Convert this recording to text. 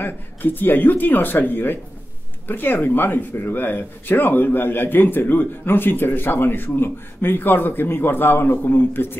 Che ti aiutino a salire, perché ero in mano ai ferroviari, se no la gente, lui, non si interessava a nessuno. Mi ricordo che mi guardavano come un pezzente.